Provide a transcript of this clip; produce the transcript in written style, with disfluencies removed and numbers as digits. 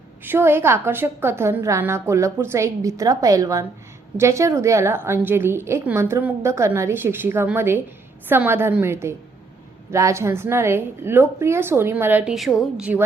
Show एक आकर्षक कथन राणा, कोल्हापूरचा एक भित्रा पैलवान, ज्याच्या हृदयाला अंजली, एक मंत्रमुग्ध करणारी शिक्षिकामध्ये समाधान मिळते. राज हंचनाळे, लोकप्रिय सोनी मराठी शो जीवा.